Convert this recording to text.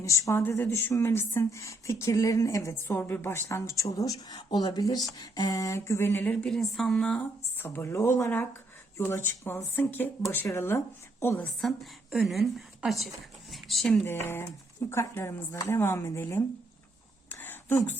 Geniş vadede düşünmelisin. Fikirlerin evet zor bir başlangıç olur, olabilir. Güvenilir bir insanla sabırlı olarak yola çıkmalısın ki başarılı olasın. Önün açık. Şimdi bu kartlarımızla devam edelim. Duygusal.